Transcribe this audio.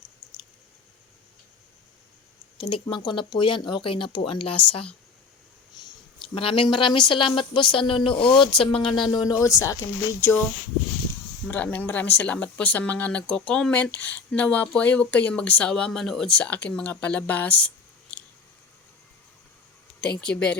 Tinikman ko na po yan, okay na po ang lasa. Maraming maraming salamat po sa nanonood, sa mga nanonood sa aking video. Maraming maraming salamat po sa mga nagko-comment. Nawa po ay huwag kayong magsawa manood sa aking mga palabas. Thank you very